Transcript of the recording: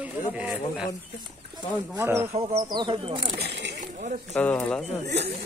ভালো আছো?